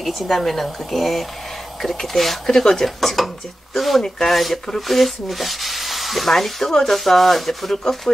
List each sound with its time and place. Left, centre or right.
0.0 s sizzle: centre
1.8 s speech: centre
2.5 s speech: centre
2.8 s sizzle: centre